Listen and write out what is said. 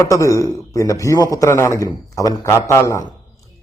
പിന്നെ ഭീമപുത്രനാണെങ്കിലും അവൻ കാട്ടാളനാണ്.